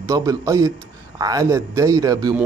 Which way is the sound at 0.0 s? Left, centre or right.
Centre.